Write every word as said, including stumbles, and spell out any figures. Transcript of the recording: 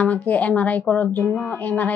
আমাকে এমআরআই করার জন্য এমআরআই।